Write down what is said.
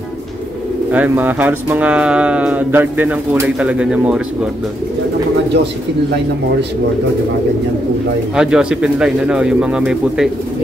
Ay, halos mga dark din ang kulay talaga niya, Morris Gordon. Yan ang mga Josephine line na Morris Gordon, yung mga ganyan kulay. Ah, Josephine line, ano, yung mga may puti.